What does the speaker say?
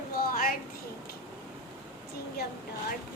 অর্ধেক চিংগামটা অর্ধেক।